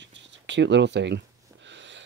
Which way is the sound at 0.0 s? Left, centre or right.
Right.